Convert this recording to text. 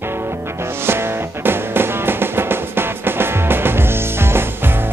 (no speech)